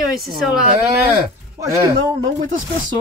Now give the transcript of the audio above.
Esse seu lado, né? Eu acho que não muitas pessoas.